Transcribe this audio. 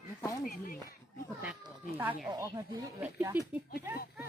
ใช้มันสิ มันก็ตักออก ตักออกค่ะพี่เอื้อจ้ะ